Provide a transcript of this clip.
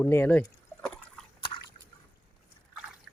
แน่เลย